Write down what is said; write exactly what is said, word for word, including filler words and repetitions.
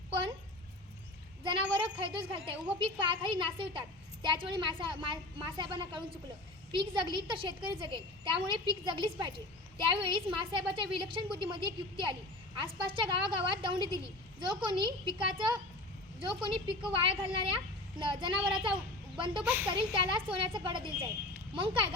पण जनावरं खैदोस घालताय, उभं पीक पायाखाली नासवतात. त्याचवेळी मासा मा मासाहेबांना कळून चुकलं, पीक जगली तर शेतकरी जगेल, त्यामुळे पीक जगलीच पाहिजे. त्यावेळीच मासाहेबाच्या विलक्षण बुद्धीमध्ये एक युक्ती आली. आसपासच्या गावागावात दौंडी दिली. जो कोणी पिकाचं जो कोणी पिकं वाया घालणाऱ्या न- जनावराचा बंदोबस्त करील त्याला सोन्याचं कडं दिलं जाईल. मग काय?